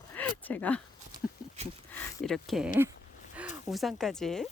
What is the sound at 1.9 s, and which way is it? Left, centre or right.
Speech, centre.